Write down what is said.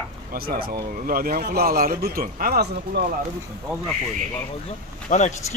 Mana shunaqa savol. Ularni ham quloqlari butun. Hammasini quloqlari butun. Toza qo'ylar, Farhodjon. Mana kichik.